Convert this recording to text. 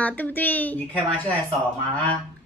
对不对？你开玩笑还少吗？啊？